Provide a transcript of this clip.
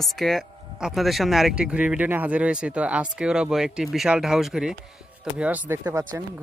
আজকে আপনাদের সামনে আরেকটি ঘুড়ি ভিডিও নিয়ে হাজির হয়েছি। তো আজকে ওড়াবো একটি বিশাল ঢাউস ঘুড়ি। তো ভিউয়ার্স দেখতে পাচ্ছেন।